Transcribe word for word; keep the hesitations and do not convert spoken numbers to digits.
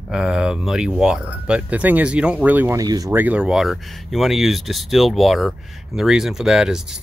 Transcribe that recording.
uh, muddy water. But the thing is, you don't really want to use regular water. You want to use distilled water. And the reason for that is